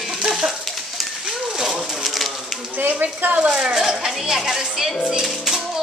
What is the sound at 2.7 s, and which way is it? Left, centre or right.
Speech, right.